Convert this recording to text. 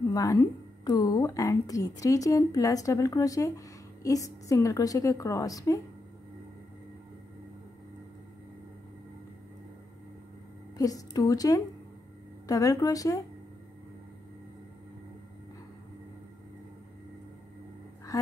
1 2 and 3, 3 chain plus double crochet इस single crochet के cross में, फिर 2 chain double crochet.